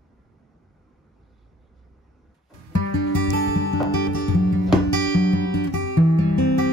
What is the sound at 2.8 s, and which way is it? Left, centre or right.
Music, left.